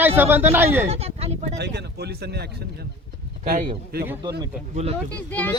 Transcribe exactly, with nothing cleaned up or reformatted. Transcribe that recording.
काही संबंध नाहीये. ऐका ना, पोलिसांनी ॲक्शन घ्या ना. काय घेऊ? हे घ्या. दोन मिनिटं. बोला तुम्ही.